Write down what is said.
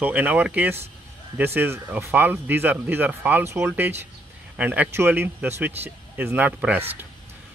So in our case, this is a false, these are false voltage, and actually the switch is not pressed.